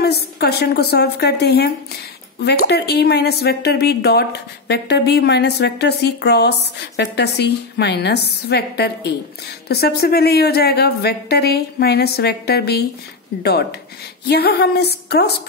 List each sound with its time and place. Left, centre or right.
0.0 s speech: left